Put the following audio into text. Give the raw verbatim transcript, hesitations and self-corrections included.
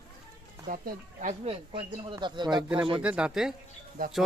দাঁতে আসবে কয়েকদিনের মধ্যে দাঁতে। কয়েকদিনের মধ্যে দাঁতে। দাঁত।